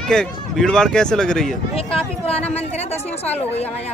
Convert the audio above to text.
के भीड़ भाड़ कैसे लग रही है? ये काफी पुराना मंदिर है, दसियों साल हो गई हमारे यहाँ।